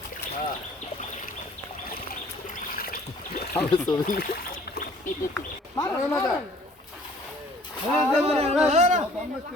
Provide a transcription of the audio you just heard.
আমার ছবি।